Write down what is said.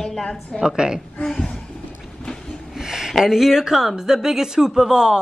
Okay. And here comes the biggest hoop of all.